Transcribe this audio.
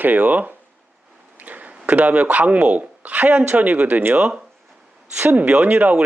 해요. 그 다음에 광목, 하얀 천이거든요. 순면이라고.